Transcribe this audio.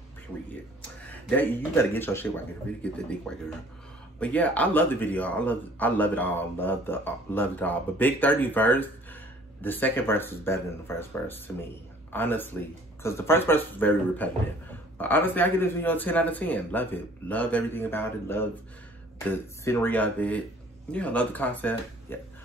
Period. That you better get your shit, white girl. Really get that dick, white girl. But yeah, I love the video. I love it all. Love it all. But Big 30 verse, the second verse is better than the first verse to me, honestly, because the first verse was very repetitive. But honestly, I give this video a 10 out of 10. Love it. Love everything about it. Love the scenery of it. Yeah, I love the concept. Yeah.